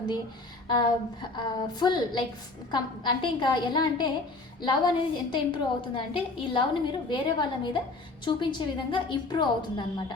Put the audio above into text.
Full like అంటే ఇంకా ఎలా అంటే లవ్ అనేది ఎంత ఇంప్రూవ్ అవుతుంది అంటే ఈ లవ్ని మీరు వేరే వాళ్ళ మీద చూపించే విధంగా ఇంప్రూవ్ అవుతుంది అనమాట.